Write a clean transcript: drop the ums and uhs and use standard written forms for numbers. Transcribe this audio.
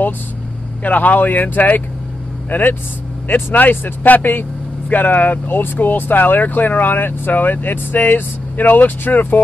Got a Holley intake, and it's nice, it's peppy. It's got a old school style air cleaner on it, so it stays, you know, looks true to form.